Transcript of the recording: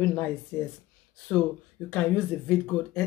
Nice, yes. So you can use the Veetgold.